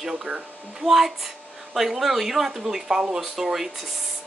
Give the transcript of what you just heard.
Joker. What? Like, literally, you don't have to really follow a story to